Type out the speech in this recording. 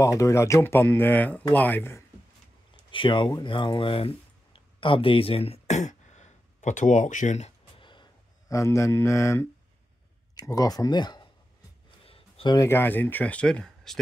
What I'll do is I'll jump on the live show and I'll have these in for to auction, and then we'll go from there. So any guys interested,